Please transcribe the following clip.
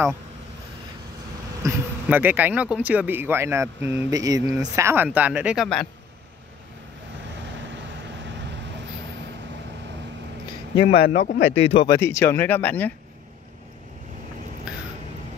Mà cái cánh nó cũng chưa bị gọi là bị xã hoàn toàn nữa đấy các bạn. Nhưng mà nó cũng phải tùy thuộc vào thị trường thôi các bạn nhé.